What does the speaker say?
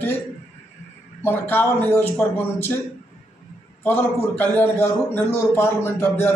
మన కావలి నియోజకవర్గం నుంచి పొదలకూరు కళ్యాణ్ గారు నెల్లూరు పార్లమెంట్ అభ్యర్థి.